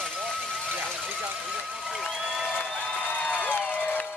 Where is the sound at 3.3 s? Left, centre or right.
Left.